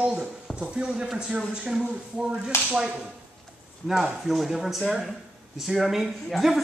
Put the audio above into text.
Shoulder. So feel the difference here. We're just going to move it forward just slightly. Now, you feel the difference there? You see what I mean? Yeah. The difference.